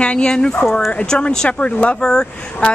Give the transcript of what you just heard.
Companion, for a German Shepherd lover.